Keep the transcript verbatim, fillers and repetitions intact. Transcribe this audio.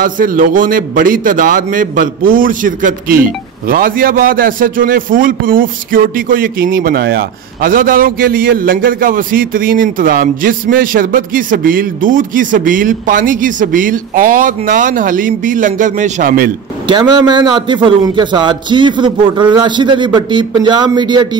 से लोगों ने बड़ी तादाद में भरपूर शिरकत की। गाजियाबाद S H O ने full proof security को यकीनी बनाया। अज़ादारों के लिए लंगर का वसी तरीन इंतजाम, जिसमें शरबत की सबील, दूध की सबील, पानी की सबील और नान हलीम भी लंगर में शामिल। कैमरामैन आतिफ अरून के साथ चीफ रिपोर्टर राशिद अली भट्टी, पंजाब मीडिया।